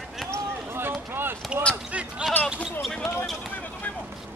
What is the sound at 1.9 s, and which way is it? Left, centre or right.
Basketball bounce, right.